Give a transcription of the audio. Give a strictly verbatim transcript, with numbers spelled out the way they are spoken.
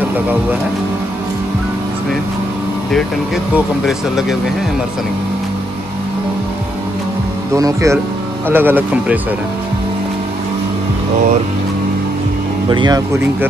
लगा हुआ है। इसमें डेढ़ टन के दो कंप्रेसर लगे हुए हैं एमरसन के, दोनों के अलग अलग कंप्रेसर हैं और बढ़िया कूलिंग कर।